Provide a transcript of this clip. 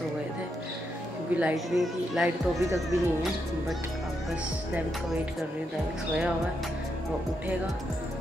हो गए थे क्योंकि लाइट नहीं थी। लाइट तो अभी तक भी नहीं है, बट अब बस दैविक का वेट कर रही हूँ। दैविक सोया हुआ है, वो उठेगा।